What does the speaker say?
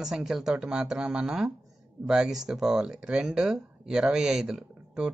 సంఖ్యలతోటి మాత్రమే మనం భాగిస్తూ పోవాలి. 2 25లు, 2.